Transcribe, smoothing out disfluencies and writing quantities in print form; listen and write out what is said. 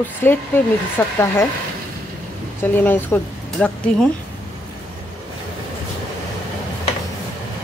Slate पे मिल सकता है। चलिए मैं इसको रखती हूँ।